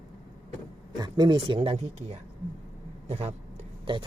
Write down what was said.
อ่ะไม่มีเสียงดังที่เกียร์ นะครับ แต่